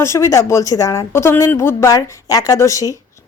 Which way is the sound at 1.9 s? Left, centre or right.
Left.